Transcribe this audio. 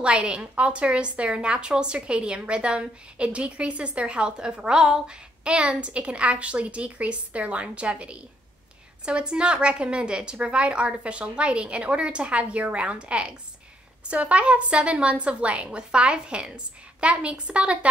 Lighting alters their natural circadian rhythm, it decreases their health overall, and it can actually decrease their longevity. So it's not recommended to provide artificial lighting in order to have year-round eggs. So if I have 7 months of laying with 5 hens, that makes about